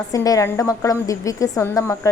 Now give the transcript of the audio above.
രണ്ട് മക്കളും ദിവ്യയ്ക്ക് സ്വന്തം മക്കൾ.